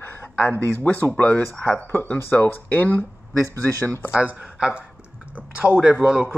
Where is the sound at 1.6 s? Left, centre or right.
Centre.